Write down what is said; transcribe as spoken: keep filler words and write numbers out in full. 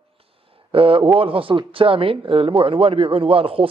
هو الفصل الثامن المعنون بعنوان.